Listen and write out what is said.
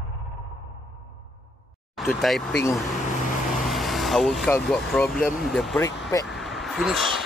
To Taiping. Our car got problem, the brake pad finish.